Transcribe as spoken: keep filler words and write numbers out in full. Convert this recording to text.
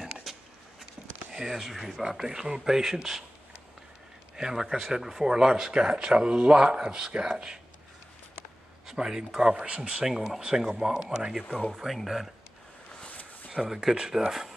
Yes, Bob takes a little patience. And like I said before, a lot of scotch, a lot of scotch. This might even call for some single, single malt when I get the whole thing done. Some of the good stuff.